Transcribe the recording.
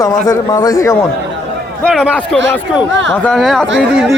মাছ আছে কেমন? মাছ আছে আজকে ঈদ।